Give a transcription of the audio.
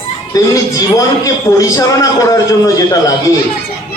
তেমনি জীবনকে পরিচালনা করার জন্য যেটা লাগে।